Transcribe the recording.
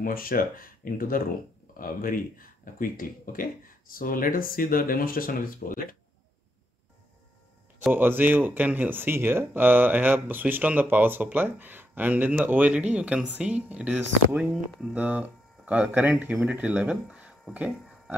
Moisture into the room very quickly. Okay, so let us see the demonstration of this project. So as you can see here, I have switched on the power supply, and in the OLED you can see it is showing the current humidity level. Okay,